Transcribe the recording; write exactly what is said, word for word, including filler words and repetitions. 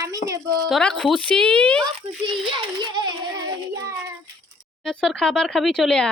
আমি নেব। তোরা খুশি? খুশি, ইয়ে ইয়ে। খাবার খাবি, চলে আয়।